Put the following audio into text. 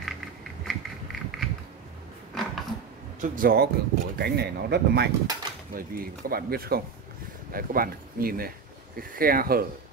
Sức gió của cái cánh này nó rất là mạnh, bởi vì các bạn biết không, đấy, các bạn nhìn này, cái khe hở.